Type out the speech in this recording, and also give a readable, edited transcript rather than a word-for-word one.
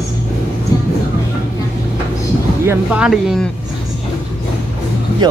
180。